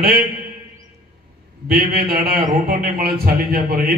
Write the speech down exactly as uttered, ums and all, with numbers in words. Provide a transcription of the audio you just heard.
બે બે દાડા રોટો ને મળે ચાલી જાય, પર.